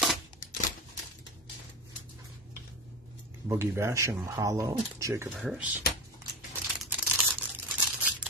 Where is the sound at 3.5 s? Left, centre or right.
Centre.